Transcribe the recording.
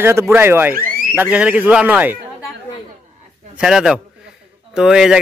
তো বুড়াই হয়, দাঁত আসলে কি জোড়া নয়? ছেড়ে দাও। তো এই জায়গায়।